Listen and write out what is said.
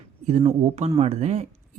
ಇದನ್ನು ಓಪನ್ ಮಾಡಿದ್ರೆ.